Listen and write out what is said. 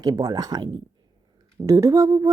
বলা হয়নি। ডুডুবাবু।